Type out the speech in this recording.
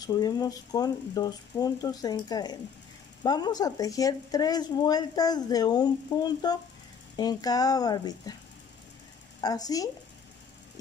Subimos con 2 puntos en cadena. Vamos a tejer 3 vueltas de un punto en cada barbita. Así.